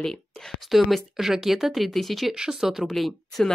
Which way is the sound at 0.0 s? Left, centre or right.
Centre.